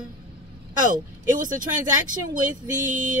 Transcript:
Oh, it was a transaction with the